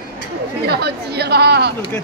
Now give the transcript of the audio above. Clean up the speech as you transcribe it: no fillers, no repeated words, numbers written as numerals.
不要急了。